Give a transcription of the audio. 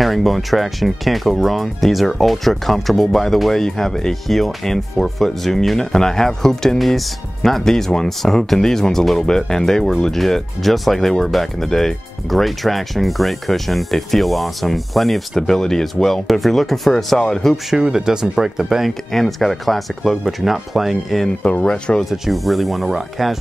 Herringbone traction, can't go wrong. These are ultra comfortable, by the way. You have a heel and forefoot zoom unit, and I have hooped in these, not these ones. I hooped in these ones a little bit, and they were legit, just like they were back in the day. Great traction, great cushion. They feel awesome. Plenty of stability as well. But if you're looking for a solid hoop shoe that doesn't break the bank and it's got a classic look, but you're not playing in the retros that you really want to rock casually,